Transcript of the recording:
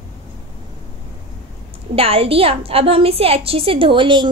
डाल दिया। अब हम इसे अच्छे से धो लेंगे।